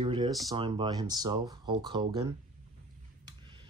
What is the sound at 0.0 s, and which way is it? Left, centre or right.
Speech, centre.